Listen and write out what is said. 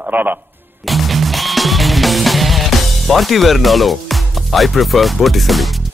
Radha. Party வேர்னாலும் I prefer Botticelli.